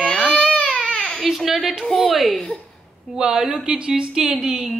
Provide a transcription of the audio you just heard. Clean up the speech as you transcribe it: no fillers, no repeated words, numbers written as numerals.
It's not a toy. Wow, look at you standing.